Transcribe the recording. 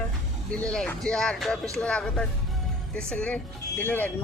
दिलेले आहेत. जे RTO ऑफिसला लागत आहेत ते सगळे दिलेले आहेत.